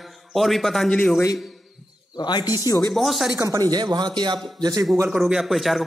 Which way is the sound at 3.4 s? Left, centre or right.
Right.